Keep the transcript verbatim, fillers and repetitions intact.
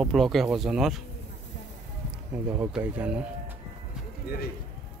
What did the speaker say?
ব্লকে কজনের দেখো এখানে।